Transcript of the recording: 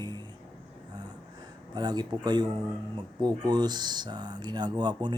Palagi po kayong mag-focus sa ginagawa po.